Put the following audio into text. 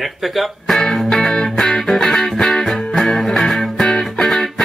Neck pickup.